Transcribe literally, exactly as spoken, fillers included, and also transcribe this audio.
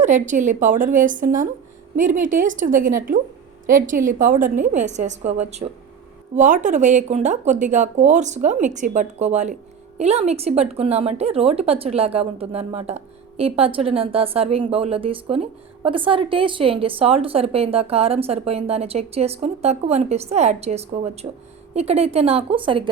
Red chilli powder వేస్తున్నాను. మీరు మీ టేస్ట్కి తగినట్లు రెడ్ చిల్లీ పౌడర్ని వేసేసుకోవచ్చు. వాటర్ వేయకుండా కొద్దిగా కోర్సుగా మిక్సీ పట్టుకోవాలి. ఇలా మిక్సీ పట్టుకున్నామంటే రోటి పచ్చడిలాగా ఉంటుందన్నమాట. ఈ పచ్చడినంతా సర్వింగ్ బౌల్లో తీసుకొని ఒకసారి టేస్ట్ చేయండి. సాల్ట్ సరిపోయిందా, కారం సరిపోయిందా అని చెక్ చేసుకొని తక్కువ అనిపిస్తే యాడ్ చేసుకోవచ్చు. ఇక్కడైతే నాకు సరిగ్గా.